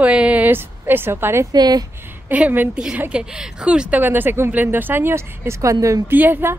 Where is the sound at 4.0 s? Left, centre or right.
Right.